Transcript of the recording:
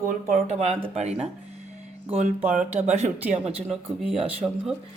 গোল পরোটা বানাতে পারি না, গোল পরোটা বা রুটি আমার জন্য খুবই অসম্ভব।